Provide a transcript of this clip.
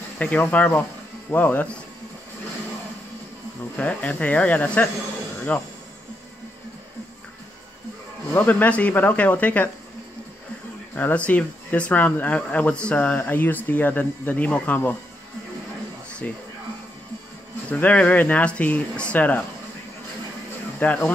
Take your own fireball. Whoa, that's... Okay, anti-air, yeah, that's it. There we go. A little bit messy, but okay, we'll take it. All right, let's see if this round I used the Nemo combo. Let's see. It's a very, very nasty setup that only.